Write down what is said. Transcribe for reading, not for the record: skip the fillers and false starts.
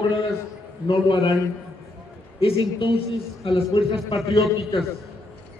No lo harán. Es entonces a las fuerzas patrióticas.